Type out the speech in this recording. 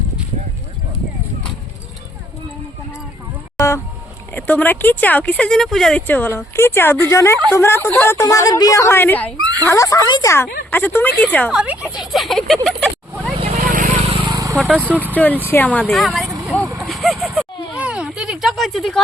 তোমরা কি চাও? কিসের জন্য পূজা দিচ্ছ বলো? কি চাও দুজনে? তোমরা তো ধরো তোমাদের বিয়ে হয়নি, ভালো স্বামী চাও। আচ্ছা, তুমি কি চাও? আমি কিছু চাই। ফটোশুট চলছে আমাদের। তুই টিকটক করছিস, তুই।